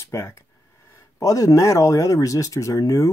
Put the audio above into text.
spec. But other than that, all the other resistors are new.